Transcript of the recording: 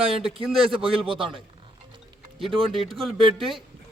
అంటే కింద వేస్తే పగిలిపోతున్నాయి. ఇటువంటి ఇటుకలు పెట్టి.